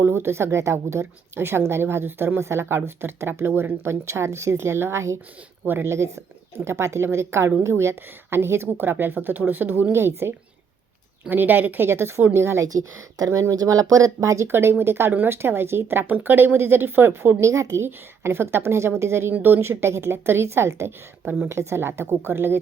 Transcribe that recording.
होतं सगळ्यात अगोदर. शेंगदाणे भाजूस तर, मसाला काढूस तर, तर आपलं वरण पण छान शिजलेलं आहे. वरण लगेच एका पातेल्यामध्ये काढून घेऊयात आणि हेच कुकर आपल्याला फक्त थोडंसं धुवून घ्यायचं आहे आणि डायरेक्ट ह्याच्यातच फोडणी घालायची. तर मेन म्हणजे मला परत भाजी कढईमध्ये काढूनच ठेवायची. तर आपण कढईमध्ये जरी फोडणी घातली आणि फक्त आपण ह्याच्यामध्ये जरी 2 शिट्ट्या घेतल्या तरी चालतं आहे. पण म्हटलं चला आता कुकर लगेच.